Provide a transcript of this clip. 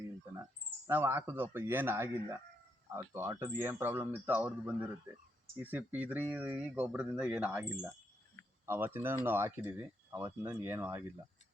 ಅಂತನ. ನಾವು ಹಾಕಿದ್ವಪ್ಪ, ಏನು ಆಗಿಲ್ಲ. ಅವ್ರ ತೋಟದ ಏನು ಪ್ರಾಬ್ಲಮ್ ಇತ್ತು ಅವ್ರದ್ದು ಬಂದಿರುತ್ತೆ. ಈ ಸಿಪ್ಪಿ ಇದ್ರ ಈ ಗೊಬ್ಬರದಿಂದ ಏನು ಆಗಿಲ್ಲ. ಅವತ್ತಿಂದ ನಾವು ಹಾಕಿದ್ದೀವಿ, ಅವತ್ತಿಂದ ಏನೂ ಆಗಿಲ್ಲ.